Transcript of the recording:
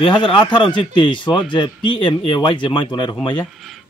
2018 ni 23 wo je PMAY je mai tongnai rao pho mai ya.